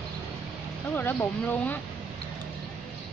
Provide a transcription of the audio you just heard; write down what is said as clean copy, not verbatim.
Rất là đói bụng luôn á.